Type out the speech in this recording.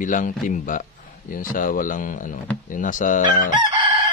Bilang timba, yun sa walang ano, yung nasa.